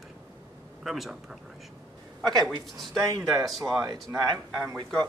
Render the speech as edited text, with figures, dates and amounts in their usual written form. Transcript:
Chromosome preparation. Okay, we've stained our slide now, and we've got